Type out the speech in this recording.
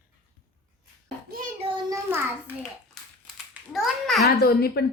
हे दोन माझे, दोन. हा, दोन्ही पण.